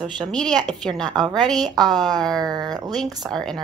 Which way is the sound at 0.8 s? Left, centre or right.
Centre.